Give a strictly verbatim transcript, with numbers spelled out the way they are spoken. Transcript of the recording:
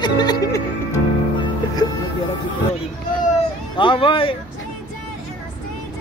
हाँ भाई।